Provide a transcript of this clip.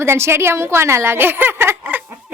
બધાને શેડિયા મૂકવાના લાગે.